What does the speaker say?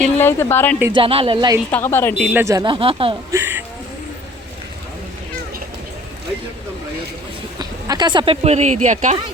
ಇಲ್ಲೈತೆ ಬಾರಂಟಿ ಜನ ಅಲ್ಲೆಲ್ಲ, ಇಲ್ಲಿ ತಗೋಬಾರಂಟಿ ಇಲ್ಲ ಜನ. ಅಕ್ಕ, ಸಪ್ಪೆ ಪೂರಿ ಇದೆಯಾ ಅಕ್ಕ?